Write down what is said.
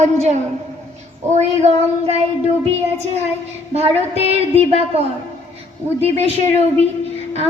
ওই গঙ্গায় ডুবিয়াছে হায় ভারতের দিবাকর, উদিবে সে রবি।